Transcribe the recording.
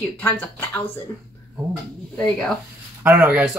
Times 1,000. Ooh. There you go. I don't know, guys.